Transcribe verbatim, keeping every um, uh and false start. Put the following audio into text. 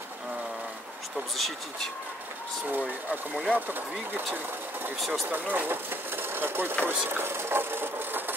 Чтобы защитить свой аккумулятор, двигатель и все остальное, вот такой тросик.